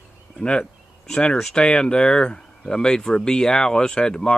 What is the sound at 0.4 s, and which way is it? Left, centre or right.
Speech, centre.